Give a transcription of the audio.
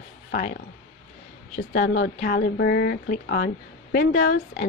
File. Just download Calibre, click on Windows and